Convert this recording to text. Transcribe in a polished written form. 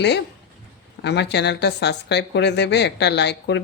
আমার চ্যানেলটা সাবস্ক্রাইব করে দেবে, একটা লাইক করবে।